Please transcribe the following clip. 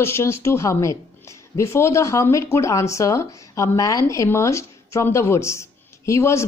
Questions to hermit. Before the hermit could answer, a man emerged from the woods. He was